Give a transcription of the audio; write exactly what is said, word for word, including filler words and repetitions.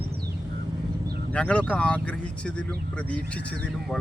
ഞങ്ങളൊക്കെ ആഗ്രഹിച്ചതിലും പ്രതീക്ഷിച്ചതിലും.